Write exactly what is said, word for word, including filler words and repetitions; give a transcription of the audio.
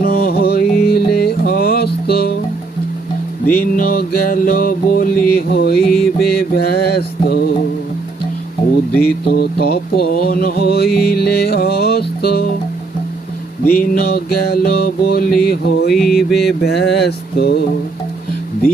হইলে অস্ত, দিন গেল বলি হইবে ব্যস্ত। উদিত তপন হইলে অস্ত, দিন গেল বলি হইবে ব্যস্ত।